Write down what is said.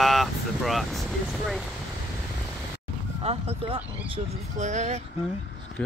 Half the price. It's free. Ah, look at that little children's play area. Good.